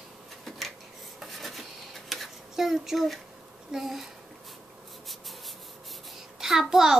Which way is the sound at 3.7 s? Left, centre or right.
Centre.